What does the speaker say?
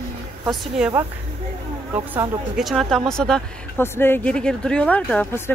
Fasulyeye bak. 99. Geçen hatta masada fasulyeye geri geri duruyorlar da fasulye.